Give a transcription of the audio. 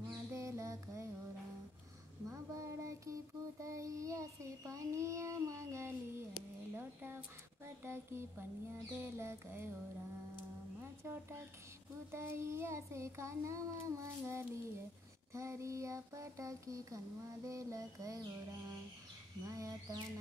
देलक हो राम। बड़की पुतहिया से पनिया मंगलियै, लोटा पटकी पनिया देलक हो राम। छोटकी पुतहिया से खानवा मंगलियै, थरिया पटकी खनवा देलक हो राम। माया।